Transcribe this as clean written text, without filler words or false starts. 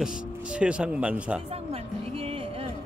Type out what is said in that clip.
세상만사. 세상만사. 이게.